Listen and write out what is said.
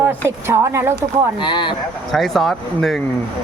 10 ช้อนนะลูกทุกคน ใช้ซอส1